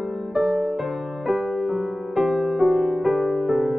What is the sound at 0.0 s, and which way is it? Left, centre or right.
Music, centre.